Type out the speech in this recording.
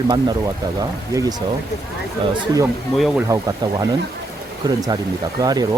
만나러 왔다가 여기서 수영 목욕을 하고 갔다고 하는 그런 자리입니다. 그 아래로.